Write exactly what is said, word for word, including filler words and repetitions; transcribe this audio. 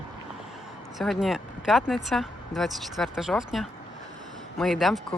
Сьогодні п'ятниця, двадцять четверте жовтня. Ми йдемо в